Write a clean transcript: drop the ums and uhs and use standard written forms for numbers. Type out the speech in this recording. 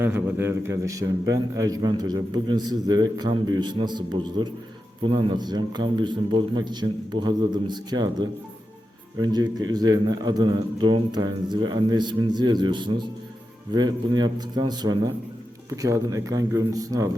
Merhaba değerli kardeşlerim, ben Ercüment Hoca. Bugün sizlere kan büyüsü nasıl bozulur bunu anlatacağım. Kan büyüsünü bozmak için bu hazırladığımız kağıdı öncelikle üzerine adını, doğum tarihinizi ve anne isminizi yazıyorsunuz. Ve bunu yaptıktan sonra bu kağıdın ekran görüntüsünü alın.